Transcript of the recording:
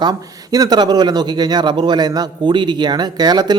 ഇന്നത്തെ റബ്ബർ വില നോക്കിക്കഴിഞ്ഞാൽ റബ്ബർ വില ഇന്ന് കൂടിയിരിക്കുകയാണ്. കേരളത്തിൽ.